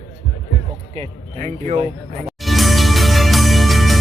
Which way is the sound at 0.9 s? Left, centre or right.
Right.